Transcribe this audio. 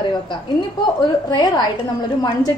കറി വെക്കാം. ഇന്നിപ്പോ ഒരു റെയർ ആയിട്ട് നമ്മളൊരു മൺചട്ടി